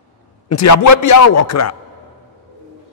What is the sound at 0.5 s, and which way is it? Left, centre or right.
A man's voice, left.